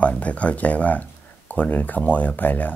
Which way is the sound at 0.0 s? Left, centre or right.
Left.